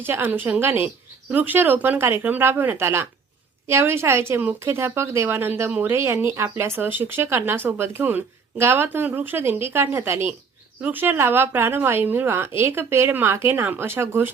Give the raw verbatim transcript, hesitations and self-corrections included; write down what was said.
अनुषंगाने वृक्षारोपण कार्यक्रम राबवण्यात आला. यावेळी शाळेचे मुख्याध्यापक देवानंद मोरे यांनी आपल्या सहशिक्षकांना सोबत घेऊन गावातून वृक्षदिंडी काढण्यात आली. वृक्ष लावा, प्राणवायू मिळवा, एक पेड माँ के नाम अशा घोषणा.